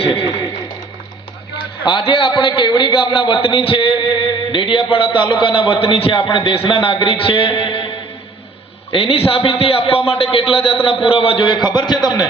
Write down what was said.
છે. આજે આપણે કેવડી ગામના વતની છે, ડેડિયાપાડા તાલુકાના વતની છે, આપણે દેશના નાગરિક છે. એની સાબિતી આપવા માટે કેટલા જાતના પુરાવા જોઈએ ખબર છે તમને?